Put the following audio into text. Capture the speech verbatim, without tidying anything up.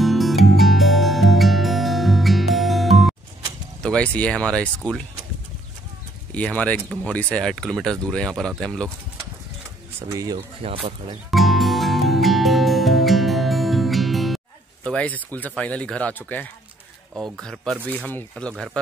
तो गाइस ये है हमारा स्कूल, ये हमारे एक बमोरी से आठ किलोमीटर दूर है। यहाँ पर आते हैं हम लोग, सभी लोग यहाँ पर खड़े हैं। तो गाइस स्कूल से फाइनली घर आ चुके हैं और घर पर भी हम मतलब घर पर।